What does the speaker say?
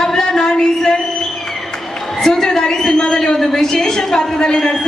ತಬ್ಲಾ ನಾನಿ sir ಸೂತ್ರಧಾರಿ ಸಿನಿಮಾದಲ್ಲಿ ಒಂದು ವಿಶೇಷ ಪಾತ್ರದಲ್ಲಿ.